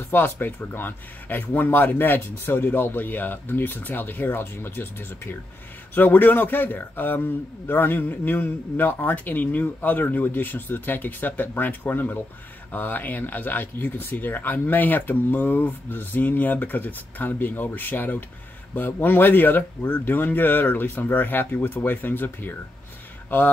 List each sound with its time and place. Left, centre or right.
0.1 s speech: left